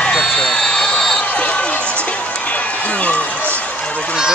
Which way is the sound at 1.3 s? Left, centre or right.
Left.